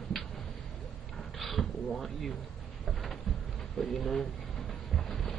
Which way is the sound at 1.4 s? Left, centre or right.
Centre.